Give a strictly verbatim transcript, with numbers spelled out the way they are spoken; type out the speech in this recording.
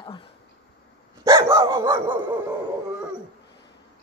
On.